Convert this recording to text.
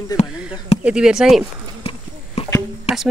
यति बेर चाहिँ।